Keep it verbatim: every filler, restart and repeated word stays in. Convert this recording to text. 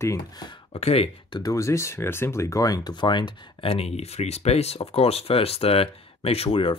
Okay, to do this we are simply going to find any free space. Of course, first uh, make sure your